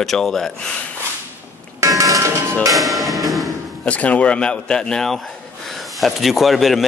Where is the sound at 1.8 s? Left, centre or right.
Right.